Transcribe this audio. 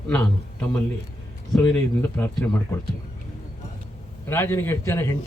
ನಾನು ತಮ್ಮಲ್ಲಿ ಸವಿನಯದಿಂದ ಪ್ರಾರ್ಥನೆ ಮಾಡಿಕೊಳ್ತೀನಿ. ರಾಜನಿಗೆ ಎಷ್ಟು ಜನ ಹೆಂಡತಿ?